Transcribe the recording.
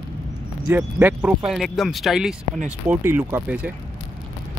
જે બેક પ્રોફાઇલને એકદમ સ્ટાઇલિશ અને સ્પોર્ટી લુક આપે છે.